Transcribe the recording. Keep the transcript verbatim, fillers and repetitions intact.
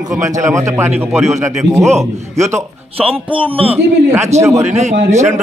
को मान्छेलाई मात्रै पानीको परियोजना दिएको हो। यो त सम्पूर्ण राज्यभरि नै। सेन्ट्रल।